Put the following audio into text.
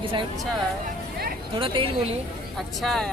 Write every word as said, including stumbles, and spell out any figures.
अच्छा है। थोड़ा तेज बोलिए। अच्छा है।